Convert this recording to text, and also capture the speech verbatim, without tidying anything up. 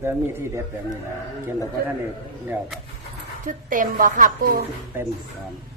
แต่มีที่เด็ดแบบนี้นะเขียนออกมาท่านนี่แล้ว ชุดเต็มบ่ค่ะปู เต็มก่อน